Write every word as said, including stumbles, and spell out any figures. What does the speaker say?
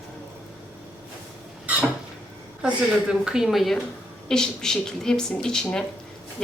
Hazırladığım kıymayı eşit bir şekilde hepsinin içine